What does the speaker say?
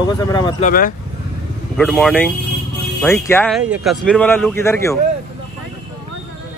लोगों से मेरा मतलब है गुड मॉर्निंग। भाई क्या है ये कश्मीर वाला लुक इधर क्यों?